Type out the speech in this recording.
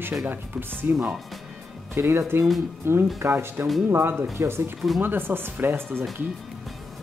Enxergar aqui por cima, ó, que ele ainda tem um encarte, tem algum lado aqui, ó. Eu sei que por uma dessas frestas aqui.